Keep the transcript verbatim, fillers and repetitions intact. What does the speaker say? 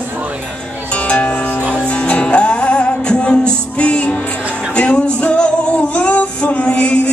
I couldn't speak, it was over for me.